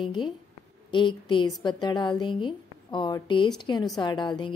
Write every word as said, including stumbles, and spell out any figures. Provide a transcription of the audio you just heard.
एक तेज़ पत्ता डाल देंगे और टेस्ट के अनुसार डाल देंगे।